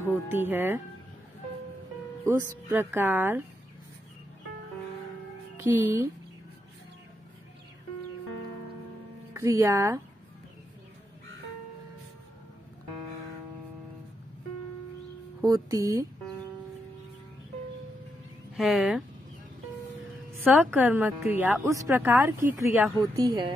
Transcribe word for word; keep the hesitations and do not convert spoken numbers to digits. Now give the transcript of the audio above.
होती है उस प्रकार की क्रिया होती है। सकर्मक क्रिया उस प्रकार की क्रिया होती है।